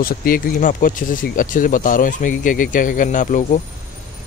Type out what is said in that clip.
हो सकती है, क्योंकि मैं आपको अच्छे से बता रहा हूँ इसमें कि क्या क्या क्या क्या करना है आप लोगों को।